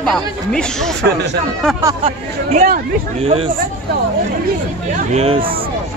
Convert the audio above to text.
Misch. Hier, misch. Yes. Yes.